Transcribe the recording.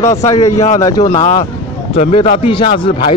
到3月1号呢，就拿准备到地下室排。